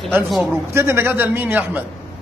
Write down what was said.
الف مبروك. بتدي النجاح ده لمين يا أحمد؟